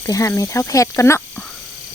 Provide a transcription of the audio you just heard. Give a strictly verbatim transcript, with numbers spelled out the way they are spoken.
ไปหาแม่เฒ่าแพทย์ก่อนเนาะ